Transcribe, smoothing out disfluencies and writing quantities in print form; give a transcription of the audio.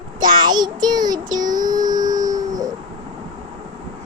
Kai Juju.